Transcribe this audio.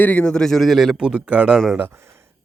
ഇരിക്കുന്നത് തൃശ്ശൂർ ജില്ലയിലെ പുതുക്കാടാണ് കേട്ടോ.